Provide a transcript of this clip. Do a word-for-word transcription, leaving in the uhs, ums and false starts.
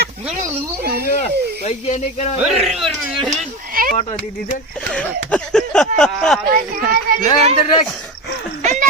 પૈસા નહીં કરવા ફોટો દીધી છે. લે અંદર રાખ.